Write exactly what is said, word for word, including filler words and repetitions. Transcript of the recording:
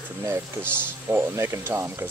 For Nick, because, well, Nick and Tom, because.